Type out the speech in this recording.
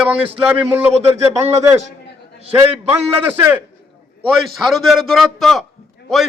এবং ইসলামী মূল্যবোধের যে বাংলাদেশ, সেই বাংলাদেশে ওই শারদের দূরত্ব, ওই